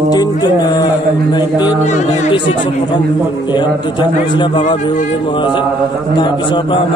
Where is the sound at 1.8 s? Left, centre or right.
Left.